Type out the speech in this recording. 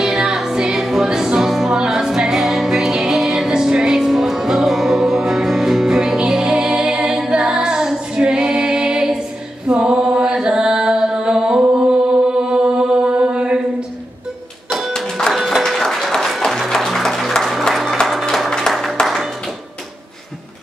Of sin for the soul's poor lost man. Bring in the strays for the Lord. Bring in the strays for the Lord.